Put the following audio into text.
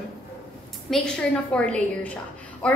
Make sure na 4 layer siya. Or